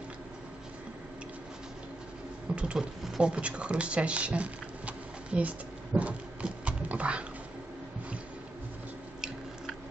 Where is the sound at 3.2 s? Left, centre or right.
Right.